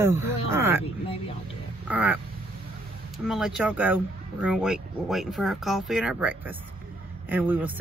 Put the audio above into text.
Well, All right. Maybe I'll do it. All right. I'm going to let y'all go. We're going to wait. We're waiting for our coffee and our breakfast. And we will see.